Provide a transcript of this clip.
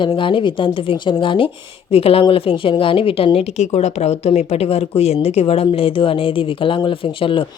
కానీ, వితంతు పెన్షన్ కానీ, వికలాంగుల పెన్షన్ కానీ వీటన్నిటికీ కూడా ప్రభుత్వం ఇప్పటి వరకు ఎందుకు ఇవ్వడం లేదు అనేది వికలాంగుల పెన్షన్లు.